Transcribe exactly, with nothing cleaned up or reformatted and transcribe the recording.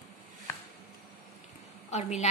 और मिला।